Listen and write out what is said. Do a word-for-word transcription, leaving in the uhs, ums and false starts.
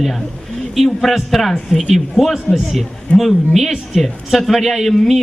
И в пространстве, и в космосе мы вместе сотворяем мир.